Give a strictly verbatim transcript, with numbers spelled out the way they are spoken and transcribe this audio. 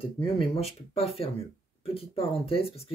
Peut-être mieux, mais moi, je peux pas faire mieux. Petite parenthèse, parce que